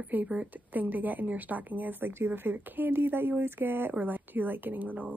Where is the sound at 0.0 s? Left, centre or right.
Right.